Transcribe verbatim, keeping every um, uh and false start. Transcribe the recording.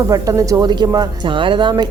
പെട്ടെന്ന് ചോദിക്കുമ്പോൾ ശാരദാമ്മ.